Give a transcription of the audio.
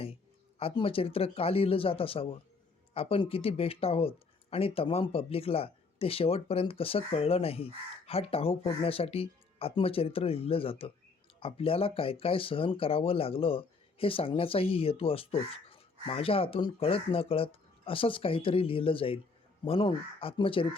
आत्मचरित्र का लिहिलं जात असावं? आपण किती बेस्ट आहोत आणि तमाम पब्लिकला ते शेवटपर्यंत कसं कळलं नाही हा टाहो फोडण्यासाठी आत्मचरित्र लिहिलं जातं. आपल्याला काय काय सहन करावं लागलं हे सांगण्याचाही हेतू असतोच. माझ्या हातून कळत नकळत असंच काहीतरी लिहिलं जाईल म्हणून आत्मचरित्र.